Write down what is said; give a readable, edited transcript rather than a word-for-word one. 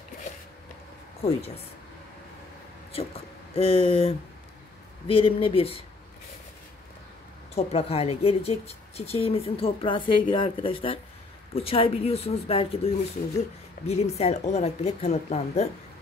Koyacağız. Çok verimli bir toprak hale gelecek çiçeğimizin toprağı sevgili arkadaşlar. Bu çay biliyorsunuz, belki duymuşsunuzdur. Bilimsel olarak bile kanıtlandı.